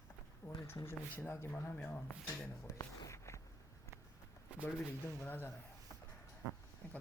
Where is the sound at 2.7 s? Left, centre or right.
Left.